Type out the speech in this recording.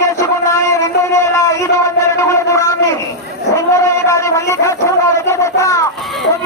చేసుకున్నాయి. 2500 అడుగుల దూరాన్ని సింగరయ్య గారి మల్లికార్జున గారి జత.